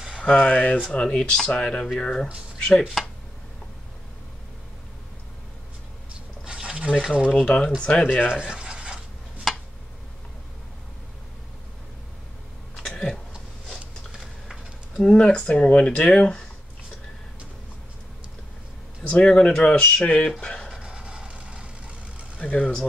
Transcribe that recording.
Eyes on each side of your shape. Make a little dot inside the eye. Okay. The next thing we're going to do is we are going to draw a shape that goes